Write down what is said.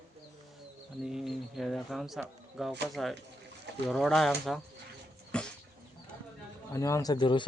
आणि हे आता आमचा गाव कसा आहे, ह्यो रोड आहे आमचा आणि आमचा धीरू.